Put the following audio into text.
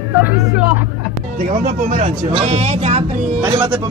To by šlo. Tak já vám dám pomeranč, jo? Ne, dobrý. Tady máte pomeranč.